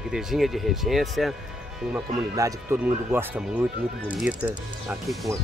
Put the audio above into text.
Igrejinha de Regência, uma comunidade que todo mundo gosta muito, muito bonita, aqui com a